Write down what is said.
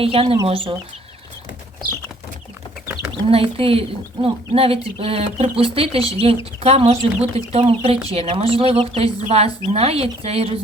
Я не можу знайти, ну, навіть припустити, яка може бути в тому причина. Можливо, хтось з вас знає це і